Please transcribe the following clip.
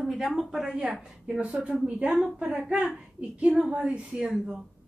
Miramos para allá, que nosotros miramos para acá, ¿y qué nos va diciendo?